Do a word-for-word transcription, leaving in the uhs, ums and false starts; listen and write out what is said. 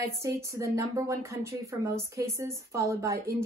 United States to the number one country for most cases, followed by India.